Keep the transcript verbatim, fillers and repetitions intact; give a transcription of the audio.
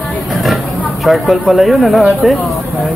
Charcoal pala yun, ano ate?